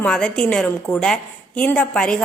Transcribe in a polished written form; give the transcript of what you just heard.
மதத்தினரும் கூட இந்த பரிகாரம்.